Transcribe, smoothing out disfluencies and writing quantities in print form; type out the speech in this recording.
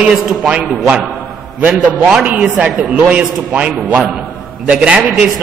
Lowest point 1. When the body is at lowest point 1, the gravitational